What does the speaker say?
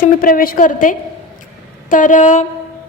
प्रवेश करते. तर.